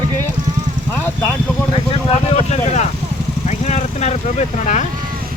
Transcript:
దాంట్లో కూడా రేపు ఇవ్వట్లేదు కదా. పెన్షన్ ఎవరు ఇస్తున్నారు? ప్రభు ఇస్తున్నాడా?